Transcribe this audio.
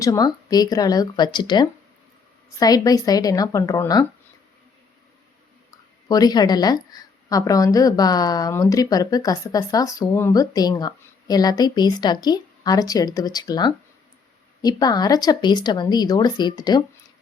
கொஞ்சமாக வேகிற அளவுக்கு வச்சுட்டு side by side என்ன பண்ணுறோன்னா பொரிகடலை, அப்புறம் வந்து முந்திரி பருப்பு, கசகசா, சோம்பு, தேங்காய் எல்லாத்தையும் பேஸ்டாக்கி அரைச்சி எடுத்து வச்சுக்கலாம். இப்போ அரைச்ச பேஸ்ட்டை வந்து இதோடு சேர்த்துட்டு